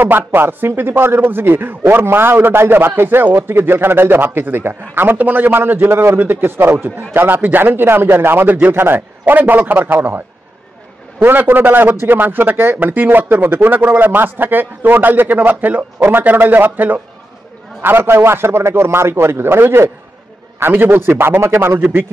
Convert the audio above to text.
বাটপার সিম্পেথি পাওয়ার জন্য বলছে কি, ওর মা হলো ডাল দিয়ে ভাত খাইছে, ওর থেকে জেলখানা ডাল দিয়ে ভাত খাইছে দেখা। আমার তো মনে হয় যে মাননীয় জেলার ওর বিরুদ্ধে কেস করা উচিত। কারণ আপনি জানেন কিনা আমি জানি না, আমাদের জেলখানায় অনেক ভালো খাবার খাওয়ানো হয়। কোনো না কোনো বেলায় হচ্ছে কি মাংস থাকে, মানে 3 ওয়াক্তের মধ্যে কোনো না কোনো বেলায় মাছ থাকে। তো ও ডাল দিয়ে কেন ভাত খেলো, ওর মা কেন ডাল দিয়ে ভাত খেলো? আবার কয় ও আসার পরে নাকি ওর মা রিকভারি করেছে। মানে ওই যে আমি যে বলছি বাবা মাকে মানুষ যে বিক্রি।